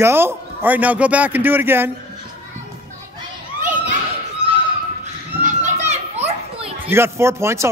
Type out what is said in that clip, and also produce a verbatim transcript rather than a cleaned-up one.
Go. All right, now go back and do it again. You got four points.